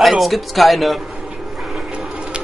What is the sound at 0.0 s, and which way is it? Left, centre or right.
Speech, centre.